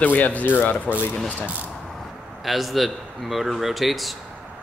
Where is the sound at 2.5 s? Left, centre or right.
Centre.